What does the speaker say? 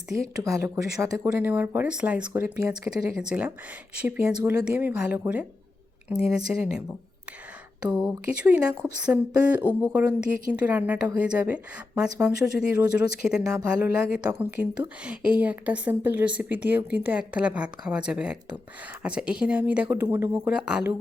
দিয়ে একটু ভালো করে সতে করে নেওয়ার পরে স্লাইস করে পেঁয়াজ কেটে রেখেছিলাম, সেই পেঁয়াজগুলো দিয়ে আমি ভালো করে নেড়ে চেড়ে নেব। তো কিছুই না, খুব সিম্পল উপকরণ দিয়ে কিন্তু রান্নাটা হয়ে যাবে। মাছ মাংস যদি রোজ রোজ খেতে না ভালো লাগে তখন কিন্তু এই একটা সিম্পল রেসিপি দিয়েও কিন্তু এক থালা ভাত খাওয়া যাবে একদম। আচ্ছা, এখানে আমি দেখো ডুমো ডুমো করে আলু।